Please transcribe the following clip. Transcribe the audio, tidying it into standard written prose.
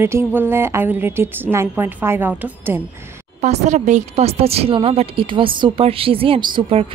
Rating বললে I will rate it 9.5 out of 10. পাস্তাটা baked pasta ছিল না, but it was super cheesy and super.